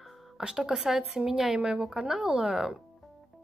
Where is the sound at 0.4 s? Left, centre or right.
Centre.